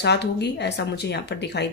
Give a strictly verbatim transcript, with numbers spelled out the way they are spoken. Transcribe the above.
होगी, ऐसा मुझे यहाँ पर दिखाई।